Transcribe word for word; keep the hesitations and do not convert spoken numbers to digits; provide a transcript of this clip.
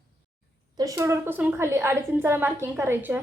तर शोल्डरपासून खाली अडीच इंचाला मार्किंग करायची आहे.